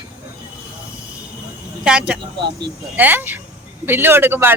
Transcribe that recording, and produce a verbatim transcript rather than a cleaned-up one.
ടാറ്റ. ഏ, ബില്ല് കൊടുക്കുമ്പോ.